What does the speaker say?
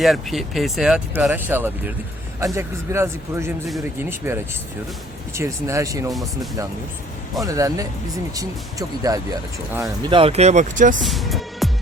Diğer PSA tipi araç da alabilirdik. Ancak biz birazcık projemize göre geniş bir araç istiyorduk. İçerisinde her şeyin olmasını planlıyoruz. O nedenle bizim için çok ideal bir araç oldu. Aynen. Bir de arkaya bakacağız.